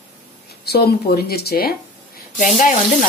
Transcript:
சோம்பு பொரிஞ்சிருச்சு. வெங்காயம் வந்து